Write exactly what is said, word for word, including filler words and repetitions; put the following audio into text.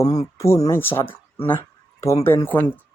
ผมพูดไม่ชัดนะ ผมเป็นคน